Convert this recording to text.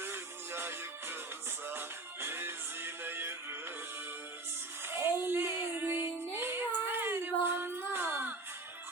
Dünya yıkılsa biz yine yürürüz. Ellerini ver bana.